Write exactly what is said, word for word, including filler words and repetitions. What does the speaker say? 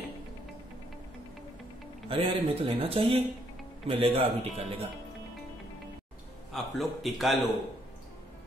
अरे अरे मैं तो लेना चाहिए, मैं लेगा अभी टीका लेगा। आप लोग टीका लो।